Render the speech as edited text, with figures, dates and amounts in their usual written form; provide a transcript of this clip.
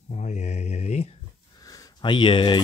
Ajej. Ajej.